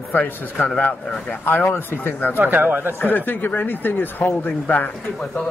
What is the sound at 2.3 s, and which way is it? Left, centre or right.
Speech, right.